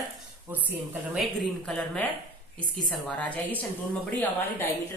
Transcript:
और same colour में green colour में इसकी सलवार आ जाएगी। शंटून में बढ़िया वाली 2.5 मीटर।